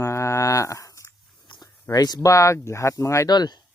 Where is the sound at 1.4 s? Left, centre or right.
Left.